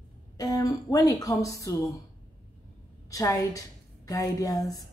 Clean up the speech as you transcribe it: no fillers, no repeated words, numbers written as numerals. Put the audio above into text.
When it comes to child guidance.